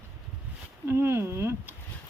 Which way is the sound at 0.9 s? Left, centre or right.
Right.